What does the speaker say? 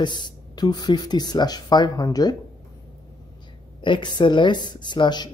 250/500, XLS slash.